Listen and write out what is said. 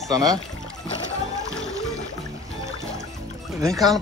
Né? Vem cá, não.